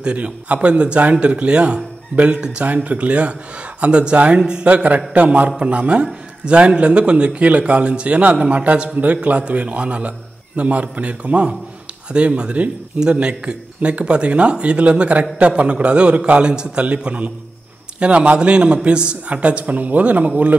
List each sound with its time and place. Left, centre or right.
0.0 s a man's voice: right